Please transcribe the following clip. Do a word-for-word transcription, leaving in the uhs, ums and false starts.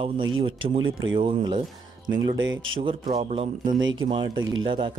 ഈ ഒറ്റമൂലി പ്രയോഗങ്ങൾ നിങ്ങളുടെ ഷുഗർ പ്രോബ്ലം എന്നേക്കുമായിട്ട് ഇല്ലാതാക്കാൻ.